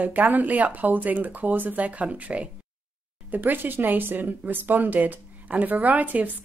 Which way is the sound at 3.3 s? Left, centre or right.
Right.